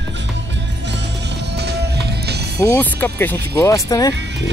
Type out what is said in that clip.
Fusca, porque a gente gosta, né?